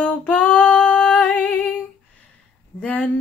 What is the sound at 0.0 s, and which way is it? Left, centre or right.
Female singing, left.